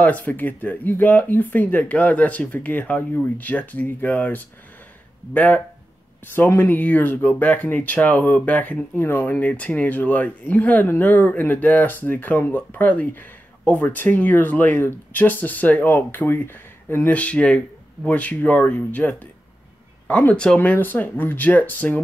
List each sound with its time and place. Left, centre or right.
0.0 s speech: left
17.1 s speech: centre